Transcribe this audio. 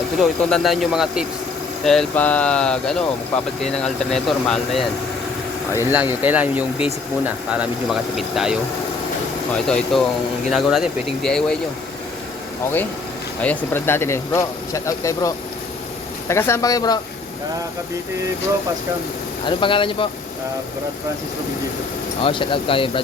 Ito, tandaan nyo mga tips. Dahil pag ano, magpapalit kayo ng alternator, mahal na yan. O, yun lang, yung kailangan yung basic muna para medyo makatipid tayo. O, itong ginagawa natin, pwedeng DIY nyo. Okay? Ayan, si Brad natin eh. Bro, shout out kay bro. Taga saan ba kayo, bro? Cavite bro, Pascam. Anong pangalan niyo po? Brad Francis Robidito. Oh, shout out kay Brad.